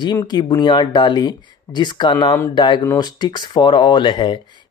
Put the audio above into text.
की बुनियाद डाली, जिसका नाम diagnostics for all है।